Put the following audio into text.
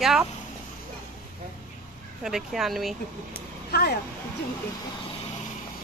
क्या आप? देखिए आनवी। हाँ।